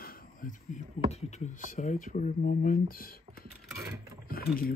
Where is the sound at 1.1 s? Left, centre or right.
Left.